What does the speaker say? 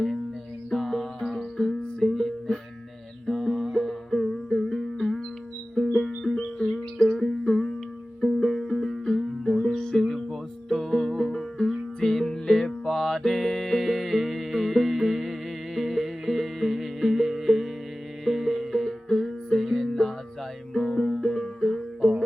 না, চিনে না। মুর্শিদ বস্তু চিনলে পারে, চেনা যায় মন।